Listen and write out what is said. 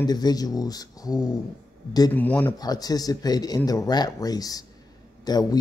Individuals who didn't want to participate in the rat race that we